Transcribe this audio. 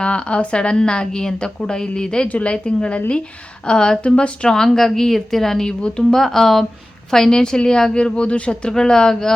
ಸಡನ್ನಾಗಿ ಅಂತ ಕೂಡ ಇಲ್ಲಿ ಇದೆ. ಜುಲೈ ತಿಂಗಳಲ್ಲಿ ತುಂಬ ಸ್ಟ್ರಾಂಗ್ ಆಗಿ ಇರ್ತೀರ ನೀವು. ತುಂಬ ಫೈನಾನ್ಷಿಯಲಿ ಆಗಿರ್ಬೋದು, ಶತ್ರುಗಳ.